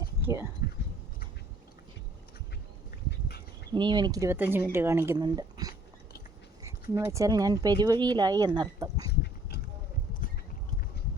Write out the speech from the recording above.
ഇനിയും എനിക്ക് 25 മിനിറ്റ് കാണിക്കുന്നുണ്ട്. എന്ന് വെച്ചാൽ ഞാൻ പെരുവഴിയിലായി എന്നർത്ഥം.